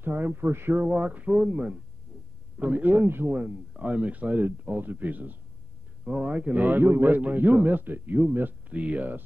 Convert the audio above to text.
Time for Sherlock Foonman from England. I'm excited all to pieces. Well, I can hardly wait myself. You missed it. You missed the